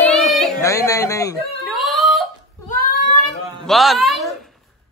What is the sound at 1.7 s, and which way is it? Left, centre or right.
Whimper, centre.